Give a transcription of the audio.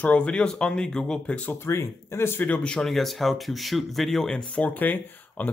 Tutorial videos on the Google Pixel 3. In this video, I'll be showing you guys how to shoot video in 4K on the